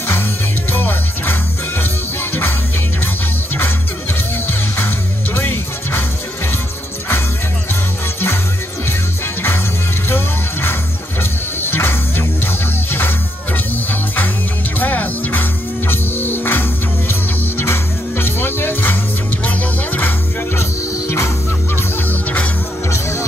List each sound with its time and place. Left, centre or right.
0.7 s music: left
4.5 s music: left
10.0 s music: left
14.8 s music: left